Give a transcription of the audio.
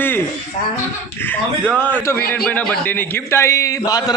જો તો વિરેનભાઈના બર્થડેની ગિફ્ટ આવી બા.